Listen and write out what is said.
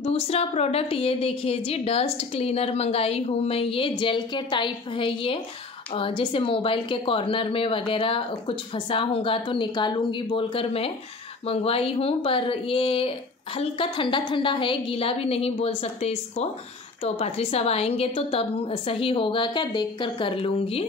दूसरा प्रोडक्ट ये देखिए जी, डस्ट क्लीनर मंगाई हूँ मैं। ये जेल के टाइप है ये, जैसे मोबाइल के कॉर्नर में वगैरह कुछ फंसा होगा तो निकालूंगी बोलकर मैं मंगवाई हूँ। पर ये हल्का ठंडा ठंडा है, गीला भी नहीं बोल सकते इसको। तो पाथरी साहब आएंगे तो तब सही होगा क्या, देखकर कर लूँगी।